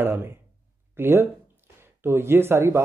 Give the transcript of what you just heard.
में। क्लियर? तो ये सारी बात।